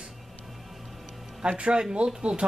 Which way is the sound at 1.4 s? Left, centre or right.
Right.